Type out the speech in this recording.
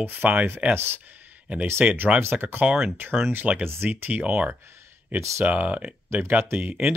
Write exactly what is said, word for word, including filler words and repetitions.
five S, and they say it drives like a car and turns like a Z T R. It's uh, they've got the